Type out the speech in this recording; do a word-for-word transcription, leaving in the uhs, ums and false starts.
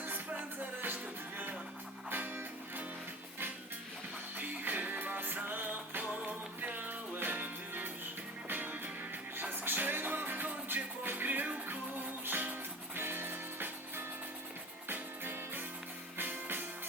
Spędzę resztę dnia. I chyba zapomniałem już, że skrzydła w kącie pokrył kurz.